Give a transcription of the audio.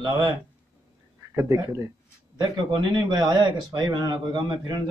लावे। कद देख्यो रे? देख्यो कोनी, नहीं भाई, आया है कि सफाई बनाना कोई गांव में फिरण।